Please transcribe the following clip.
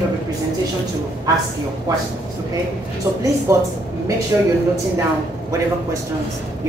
Of the presentation to ask your questions, okay? So please, but make sure you're noting down whatever questions.